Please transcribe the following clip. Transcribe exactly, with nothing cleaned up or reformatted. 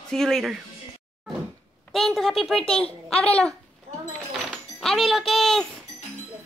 See you later. Ten tu happy birthday. Ábrelo. Ábrelo, ¿qué es?